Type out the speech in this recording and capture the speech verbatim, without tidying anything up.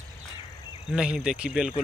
नहीं देखी बिल्कुल।